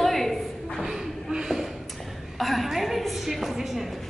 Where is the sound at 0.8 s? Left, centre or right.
Centre.